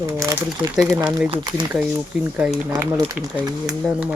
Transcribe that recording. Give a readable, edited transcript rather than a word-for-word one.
ಅದ್ರ ಜೊತೆಗೆ non veg ಉಪ್ಪಿನಕಾಯಿ, ನಾರ್ಮಲ್ ಉಪ್ಪಿನಕಾಯಿ ಎಲ್ಲನೂ.